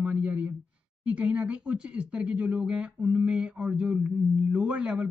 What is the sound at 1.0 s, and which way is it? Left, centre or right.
Speech, centre.